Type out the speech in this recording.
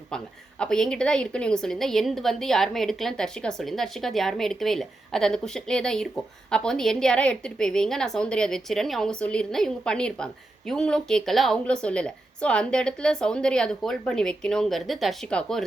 இருப்பாங்க. அப்போ எங்கிட்ட தான் இருக்குன்னு இவங்க சொல்லியிருந்தா, எந்த வந்து யாருமே எடுக்கலன்னு தர்ஷிகா சொல்லியிருந்தா, தர்ஷிகா அது யாருமே எடுக்கவே இல்லை, அது அந்த குஷன்லேயே தான் இருக்கும். அப்போ வந்து எந்த யாராக எடுத்துகிட்டு போய் வைங்க, நான் சௌந்தர்யா அதை வச்சிடறேன்னு அவங்க சொல்லியிருந்தா இவங்க பண்ணியிருப்பாங்க. இவங்களும் கேட்கல, அவங்களும் சொல்லலை. ஸோ அந்த இடத்துல சௌந்தர்யா அதை ஹோல்ட் பண்ணி வைக்கணுங்கிறது தர்ஷிகாவுக்கும் ஒரு